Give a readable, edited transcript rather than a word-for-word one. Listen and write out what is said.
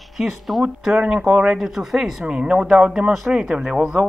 He stood, turning already to face me, no doubt demonstratively, although